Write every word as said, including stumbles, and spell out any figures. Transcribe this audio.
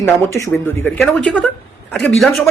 নাম হচ্ছে শুভেন্দু অধিকারী। কেন বলছি কথা? আজকে বিধানসভা।